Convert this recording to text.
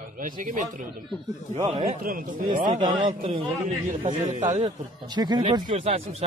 Mana men turuvdim. Yo'q, Olib turing. Chekini ko'rsatishim.